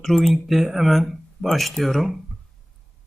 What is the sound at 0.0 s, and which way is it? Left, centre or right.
Speech, centre.